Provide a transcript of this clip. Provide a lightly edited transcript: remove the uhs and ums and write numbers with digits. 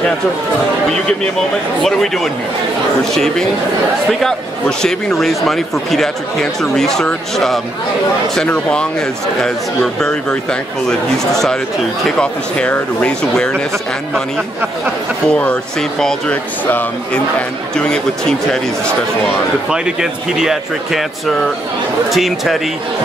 Cancer. Will you give me a moment? What are we doing here? We're shaving. Speak up. We're shaving to raise money for pediatric cancer research. Senator Huang we're very, very thankful that he's decided to take off his hair to raise awareness and money for St. Baldrick's, and doing it with Team Teddy is a special honor. The fight against pediatric cancer, Team Teddy.